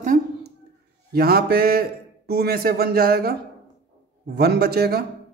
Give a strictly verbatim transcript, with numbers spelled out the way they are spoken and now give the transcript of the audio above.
यहाँ पे टू में से वन जाएगा, वन बचेगा।